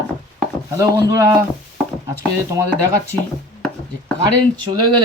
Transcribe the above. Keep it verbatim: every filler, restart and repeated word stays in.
Hello বন্ধুরা, আজকে তোমাদের দেখাচ্ছি যে কারেন্ট চলে গেলে।